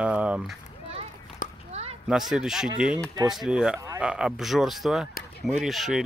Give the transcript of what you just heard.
На следующий день после обжорства мы решили.